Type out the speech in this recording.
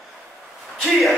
Kia.